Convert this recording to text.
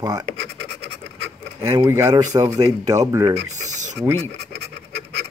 Pot. And we got ourselves a doubler. Sweet.